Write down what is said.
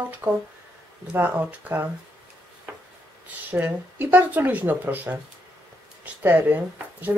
Oczko, dwa oczka, trzy i bardzo luźno proszę, cztery, żeby